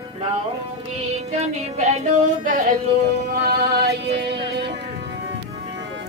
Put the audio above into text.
लाऊंगी जनी बेलो बेलो आए।